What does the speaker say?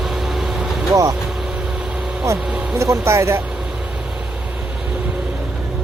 บ่ โอ้ย มีแต่คนตายแท้